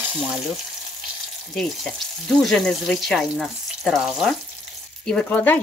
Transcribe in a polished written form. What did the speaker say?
Крохмалю. Дивіться, дуже незвичайна страва. І викладаю.